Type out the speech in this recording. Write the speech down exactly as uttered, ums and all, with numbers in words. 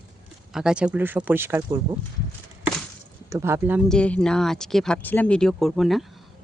আগাছাগুলো সব পরিষ্কার করব। তো ভাবলাম যে না, আজকে ভাবছিলাম ভিডিও করব না।